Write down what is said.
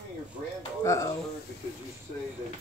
Uh-oh.